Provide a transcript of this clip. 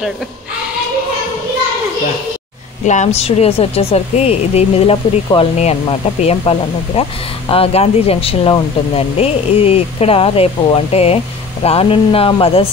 Glam studios వచ్చేసరికి ఇది Mithilapuri colony అనమాట, పిఎం పాలెం దగ్గర గాంధీ జంక్షన్లో ఉంటుందండి. ఇది ఇక్కడ రేపు అంటే రానున్న మదర్స్